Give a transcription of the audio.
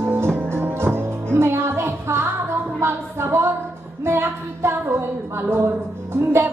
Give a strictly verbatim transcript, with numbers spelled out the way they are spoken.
Me ha dejado un mal sabor, me ha quitado el valor de.